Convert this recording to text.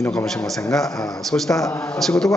のかもしれませんが、そうした仕事が。